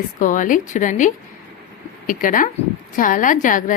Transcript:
చేసుకోవాలి. చూడండి, ఇక్కడ చాలా జాగ్రత్త.